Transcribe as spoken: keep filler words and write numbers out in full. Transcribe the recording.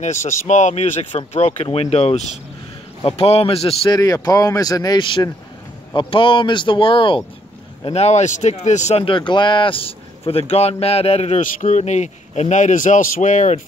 A small music from broken windows. A poem is a city, a poem is a nation, a poem is the world. And now I stick this under glass for the gone mad editor's scrutiny, and night is elsewhere and